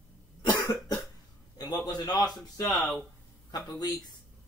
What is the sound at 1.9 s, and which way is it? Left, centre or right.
Speech, left.